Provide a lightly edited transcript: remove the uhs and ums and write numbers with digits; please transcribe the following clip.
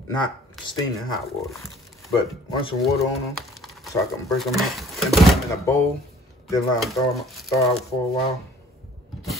Not steaming hot water, but run some water on them so I can break them up and put them in a bowl. Then let them thaw out for a while.